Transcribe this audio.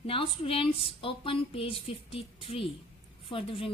Now students, open page 53 for the